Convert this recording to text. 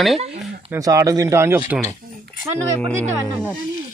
అని నేను సాటుకు తింటా అని చెప్తున్నాను. మరి నువ్వు ఎప్పుడు తింటావు అన్నం?